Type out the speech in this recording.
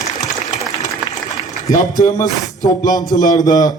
Yaptığımız toplantılarda,